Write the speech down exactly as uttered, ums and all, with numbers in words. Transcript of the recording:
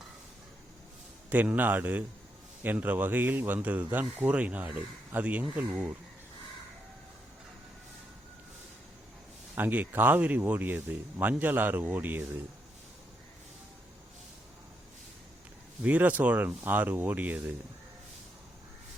தென்னாடு என்ற வகையில் வந்ததுதான் கூரை நாடு. அது எங்கள் ஊர். அங்கே காவிரி ஓடியது, மஞ்சளாறு ஓடியது, வீரசோழன் ஆறு ஓடியது.